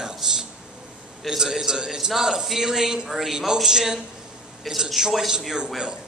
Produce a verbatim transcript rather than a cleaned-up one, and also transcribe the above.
else. It's a, it's a, it's not a feeling or an emotion. It's a choice of your will.